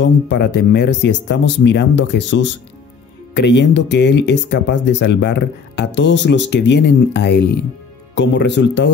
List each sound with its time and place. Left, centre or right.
0.0 s speech: left